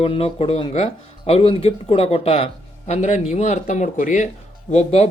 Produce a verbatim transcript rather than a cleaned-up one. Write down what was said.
ಕೊಡುವಂಗ ಅವ್ರಿಗೊಂದು ಗಿಫ್ಟ್ ಕೂಡ ಕೊಟ್ಟ. ಅಂದ್ರೆ ನೀವು ಅರ್ಥ ಮಾಡ್ಕೋರಿ, ಒಬ್ಬ.